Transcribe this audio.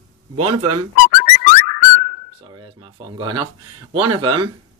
One of them, sorry, there's my phone going off. One of them